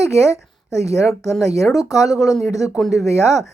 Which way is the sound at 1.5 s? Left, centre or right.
Left.